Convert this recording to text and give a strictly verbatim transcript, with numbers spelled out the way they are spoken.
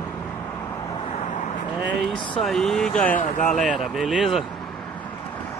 É isso aí, galera, beleza?